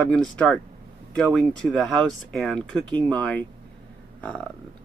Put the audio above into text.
I'm going to start going to the house and cooking my